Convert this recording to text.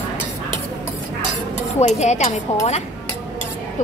ถ้วยแท้จะไม่พอนะ